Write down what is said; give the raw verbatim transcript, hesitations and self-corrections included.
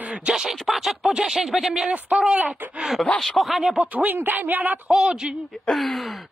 dziesięć paczek po dziesięć, będziemy mieli sto rolek. Weź, kochanie, bo Twindemia nadchodzi.